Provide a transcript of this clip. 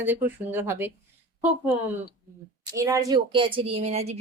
খুব সুন্দর হবে, খুব এনার্জি ওকে আছে, ডিএম এনার্জি।